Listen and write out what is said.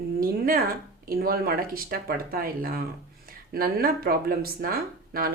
ನಿನ್ನ ಇನ್ವಾಲ್ವ್ ಮಾಡೋಕ್ಕೆ ಇಷ್ಟಪಡ್ತಾ ಇಲ್ಲ. ನನ್ನ ಪ್ರಾಬ್ಲಮ್ಸ್ನ ನಾನು.